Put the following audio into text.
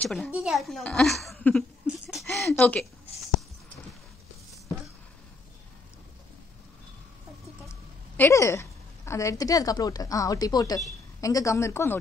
பண்ணு. ஓகே, எடு. அதை எடுத்துட்டு அதுக்கப்புறம் ஒட்டு. ஒட்டு, இப்போ ஒட்டு. எங்க கம் இருக்கோ அங்க.